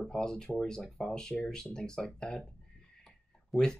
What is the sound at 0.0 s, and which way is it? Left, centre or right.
Speech, centre.